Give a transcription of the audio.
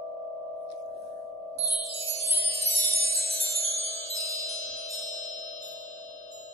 (no speech)